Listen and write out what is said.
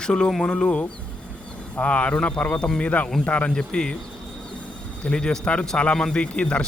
ఋషులు మునులు ఆ అరుణ పర్వతం మీద ఉంటారని చెప్పి తెలియజేస్తారు. చాలామందికి.